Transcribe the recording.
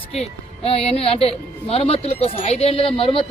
కి అంటే మరమ్మతుల కోసం 5 ఏళ్లుగా మరమ్మతులు.